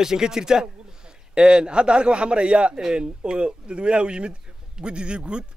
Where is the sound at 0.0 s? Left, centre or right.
Centre.